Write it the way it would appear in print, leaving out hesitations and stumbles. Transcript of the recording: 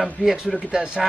Pihak sudah kita.